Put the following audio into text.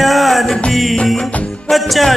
यार भी अच्छा।